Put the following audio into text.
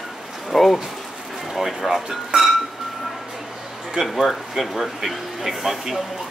Oh. Oh, he dropped it. Good work, big monkey.